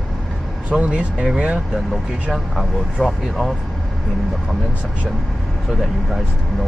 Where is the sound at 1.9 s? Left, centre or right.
Centre.